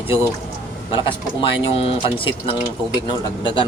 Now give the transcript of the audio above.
Medyo malakas po kumain yung pansit ng tubig, no? Dagdagan.